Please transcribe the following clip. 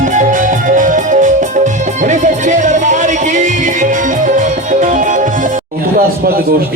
बोले सच्चे दरबार की. कौतुकास्पद गोष्टी.